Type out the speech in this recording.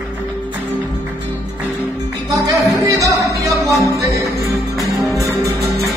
Y pa' que Rivas me aguante.